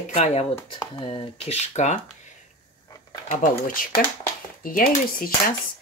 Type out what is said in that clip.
Такая вот кишка, оболочка. Я ее сейчас